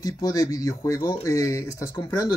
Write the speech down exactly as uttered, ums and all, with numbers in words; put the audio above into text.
Tipo de videojuego eh, estás comprando.